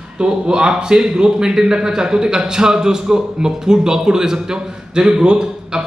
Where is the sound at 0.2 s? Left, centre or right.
Right.